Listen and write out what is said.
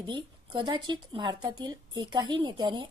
कदाचित भारतातील एकाही नेत्याने.